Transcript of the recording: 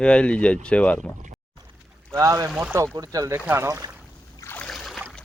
આલી જાય સેવારમાં. તો હવે મોટો કુરચલ દેખાણો.